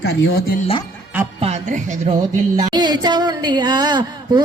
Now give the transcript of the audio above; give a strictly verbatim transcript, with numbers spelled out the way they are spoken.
ಕಲಿಯೋದಿಲ್ಲ, ಅಪ್ಪ ಅಂದ್ರೆ ಹೆದರೋದಿಲ್ಲ. ಚಾಮುಂಡಿಯ.